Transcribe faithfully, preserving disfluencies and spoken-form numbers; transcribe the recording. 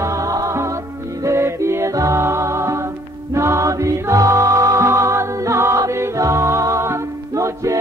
Y de piedad. Navidad, Navidad, noche.